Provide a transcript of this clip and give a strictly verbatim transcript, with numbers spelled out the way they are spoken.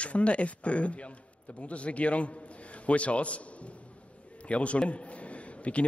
Von der F P Ö. Der Bundesregierung, Hohes Haus. Ja, wo soll ich beginnen?